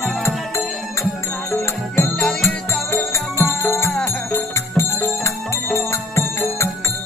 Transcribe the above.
என் தலையெழுத்து அவ்வளவுதாம்மா.